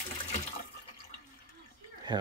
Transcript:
How